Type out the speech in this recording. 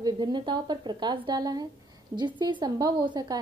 विभिन्नताओं पर प्रकाश डाला है, जिससे संभव हो सका।